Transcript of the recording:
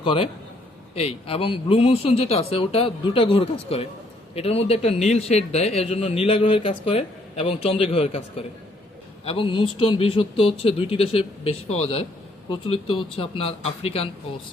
করে এই। এবং ব্লু মুনস্টোন যেটা আছে ওটা দুটা গ্রহের কাজ করে। এটার মধ্যে একটা নীল শেড দেয়, এর জন্য নীলা গ্রহের কাজ করে এবং চন্দ্র গ্রহের কাজ করে। এবং মুনস্টোন বিশেষত্ব হচ্ছে দুইটি দেশে বেশি পাওয়া যায়, প্রচলিত হচ্ছে আপনার আফ্রিকান ও।